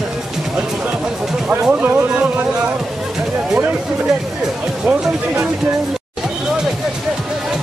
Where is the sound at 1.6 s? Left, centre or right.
Centre.